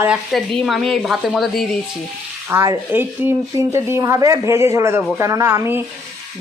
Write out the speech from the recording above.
আর একটা ডিম আমি এই ভাতের মধ্যে দিয়ে দিয়েছি। আর এই তিনটে ডিম হবে ভেজে ঝোলে দেবো, কেননা আমি।